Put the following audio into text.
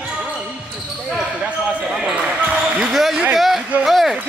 That's why I said I'm gonna run. You good? You good? Go ahead.